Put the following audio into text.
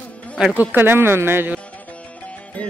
ఆడ కుక్కలు ఏమైనా ఉన్నాయో చూడు.